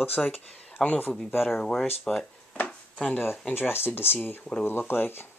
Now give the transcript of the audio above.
Looks like. I don't know if it would be better or worse, but kind of interested to see what it would look like.